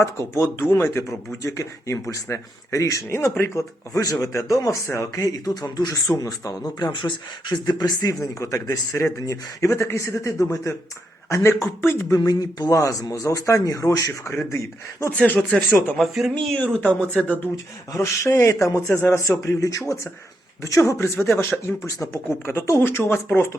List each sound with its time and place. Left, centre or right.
0.0 s speech: left
6.7 s speech: left
12.1 s speech: left
15.1 s speech: centre
16.0 s speech: centre
16.6 s speech: centre
17.9 s speech: left
21.2 s speech: left
21.8 s speech: left